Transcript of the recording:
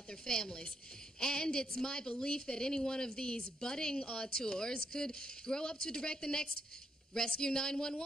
Their families. And it's my belief that any one of these budding auteurs could grow up to direct the next Rescue 911.